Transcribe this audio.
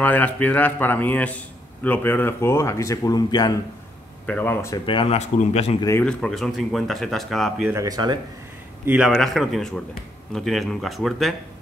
De las piedras para mí es lo peor del juego. Aquí se columpian, pero vamos, se pegan unas columpias increíbles porque son 50 setas cada piedra que sale. Y la verdad es que no tienes suerte, no tienes nunca suerte.